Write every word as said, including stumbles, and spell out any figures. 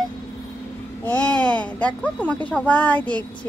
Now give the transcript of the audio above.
হ্যাঁ দেখো তোমাকে সবাই দেখছে।